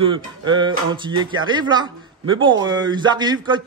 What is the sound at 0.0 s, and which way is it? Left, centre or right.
Speech, right.